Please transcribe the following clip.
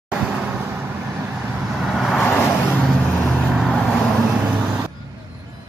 (no speech)